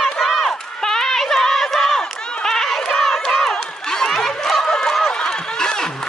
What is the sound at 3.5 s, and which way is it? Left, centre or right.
Crowd, centre.